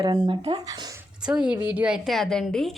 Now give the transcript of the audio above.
అనమాట. సో ఈ వీడియో అయితే అదండి.